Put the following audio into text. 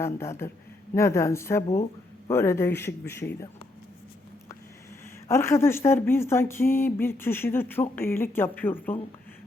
Nedense bu böyle değişik bir şeydi. Arkadaşlar, bir sanki bir kişi de çok iyilik yapıyordun.